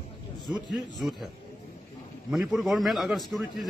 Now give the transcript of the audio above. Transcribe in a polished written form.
झूठ ही झूठ है। मणिपुर गवर्नमेंट अगर सिक्योरिटी।